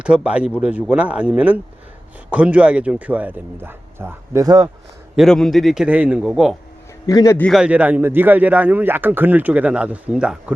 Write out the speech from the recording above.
더 많이 뿌려주거나 아니면은 건조하게 좀 키워야 됩니다. 자, 그래서 여러분들이 이렇게 되어 있는 거고, 이건 이제 니갈 제라늄 약간 그늘 쪽에다 놔뒀습니다.